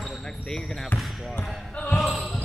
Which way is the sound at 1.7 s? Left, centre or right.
Left.